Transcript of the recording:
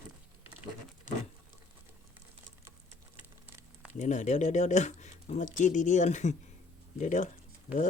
เดี๋ยวเน่อ เดี๋ยว เดี๋ยว เดี๋ยว เอามาจี๊ดดีๆ ก่อน เดี๋ยว เดี๋ยว เอ